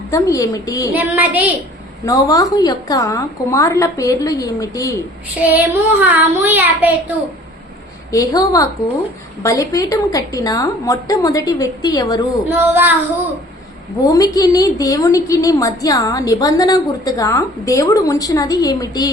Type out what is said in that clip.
అర్థం ఏమిటి? నెమ్మది. నోవాహు యొక్క కుమారుల పేర్లు ఏమిటి? షేము, హాము, యాపెతు. యెహోవాకు బలిపీఠం కట్టిన మొట్టమొదటి వ్యక్తి ఎవరు? నోవాహు. భూమికిని దేవునికిని మధ్య నిబంధన గుర్తుగా దేవుడు ఉంచినది ఏమిటి?